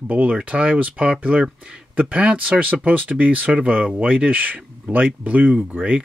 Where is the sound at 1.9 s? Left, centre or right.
Right.